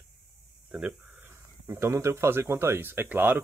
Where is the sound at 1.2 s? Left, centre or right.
Right.